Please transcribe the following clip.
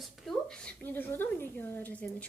Сплю, мені дуже удобно, є резиночка.